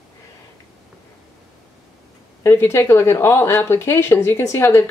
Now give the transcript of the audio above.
And if you take a look at all applications, you can see how they've